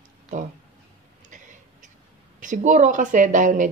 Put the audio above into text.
Ito. Siguro kasi dahil medyo